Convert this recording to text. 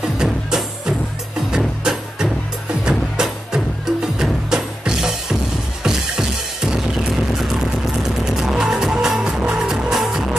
(no speech)